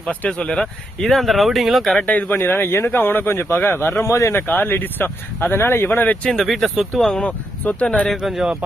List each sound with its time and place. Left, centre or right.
0.3 s speech: centre
0.6 s speech: centre
2.0 s speech: left
2.2 s speech: left
4.0 s speech: left
4.4 s speech: left
6.4 s speech: centre
7.2 s speech: left
8.1 s speech: centre